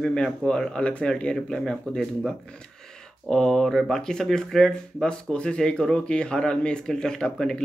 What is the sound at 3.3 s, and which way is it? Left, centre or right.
Speech, centre.